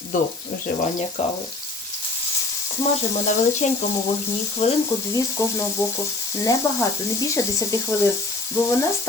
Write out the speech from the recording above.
До вживання кави. Смажимо на величенькому вогні хвилинку-дві з кожного боку, небагато, не більше 10 хвилин, бо вона